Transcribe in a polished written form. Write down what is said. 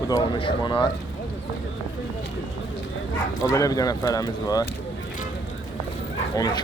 Bu da 13 manat. O belə bir dənə fərəmiz var. 12.